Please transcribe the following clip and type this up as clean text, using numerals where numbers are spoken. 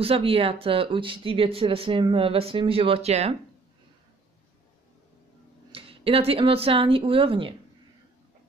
Uzavírat určitý věci ve svém životě. I na té emocionální úrovni.